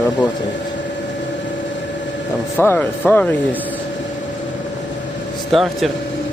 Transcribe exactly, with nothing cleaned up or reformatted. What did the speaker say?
Работает. Там фары, фары есть. Стартер.